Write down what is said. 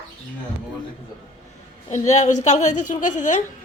না, মোবাইল রেখে যাবো। ওই যে কালকে রাতে চুলকাইছে যে।